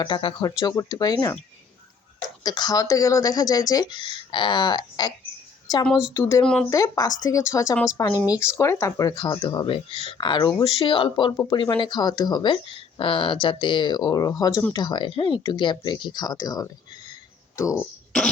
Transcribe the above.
টাকা খরচাও করতে পারি না। তো খাওয়াতে গেলেও দেখা যায় যে 1 চামচ দুধের মধ্যে 5 থেকে 6 চামচ পানি মিক্স করে তারপরে খাওয়াতে হবে। আর অবশ্যই অল্প অল্প পরিমাণে খাওয়াতে হবে, যাতে ওর হজমটা হয়। হ্যাঁ, একটু গ্যাপ রেখে খাওয়াতে হবে। তো।